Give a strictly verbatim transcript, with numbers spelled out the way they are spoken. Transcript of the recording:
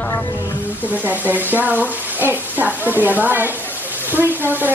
To present their show, It's Tough to Be a Bug. Please note that.